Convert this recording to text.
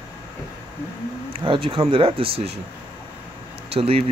How'd you come to that decision? To leave